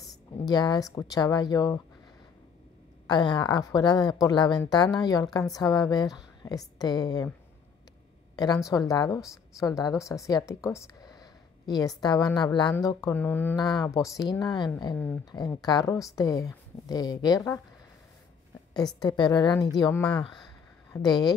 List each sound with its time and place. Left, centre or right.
0.5 s speech: centre
3.1 s speech: centre
8.4 s a woman's voice: centre
18.9 s a woman's voice: centre